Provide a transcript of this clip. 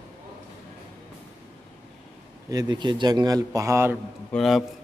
ये देखिए जंगल, पहाड़, बर्फ।